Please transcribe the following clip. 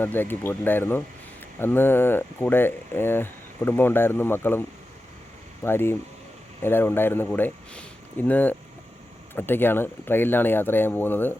നാട്ടിലേക്ക് പോയിട്ടുണ്ടായിരുന്നു. അന്ന് കൂടെ കുടുംബം ഉണ്ടായിരുന്നു, മക്കളും ഭാര്യയും എല്ലാവരും ഉണ്ടായിരുന്നു കൂടെ. ഇന്ന് ഒറ്റയ്ക്കാണ്, ട്രെയിനിലാണ് യാത്ര ചെയ്യാൻ പോകുന്നത്.